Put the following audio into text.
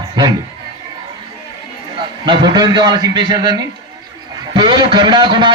రండి. నా ఫోటో ఎందుకు వాళ్ళు చింపేశారు దాన్ని? పేరు కరుణాకుమార్.